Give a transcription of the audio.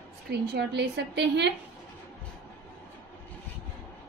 Screenshot ले सकते हैं।